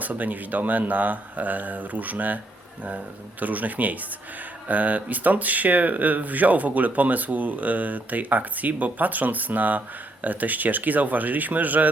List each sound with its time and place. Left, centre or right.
0.0 s speech: right
3.4 s speech: right